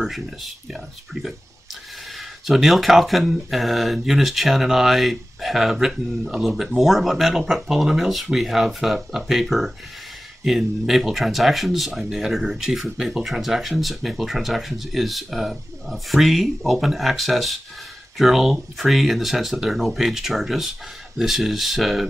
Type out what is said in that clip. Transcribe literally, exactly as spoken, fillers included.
Version is. Yeah, it's pretty good. So Neil Calkin and Eunice Chen and I have written a little bit more about Mandelbrot polynomials. We have a, a paper in Maple Transactions. I'm the editor-in-chief of Maple Transactions. Maple Transactions is a, a free, open access journal, free in the sense that there are no page charges. This is uh,